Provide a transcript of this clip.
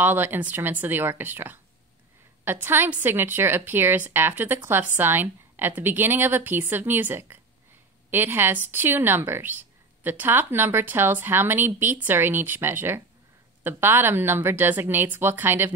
All the instruments of the orchestra. A time signature appears after the clef sign at the beginning of a piece of music. It has two numbers. The top number tells how many beats are in each measure. The bottom number designates what kind of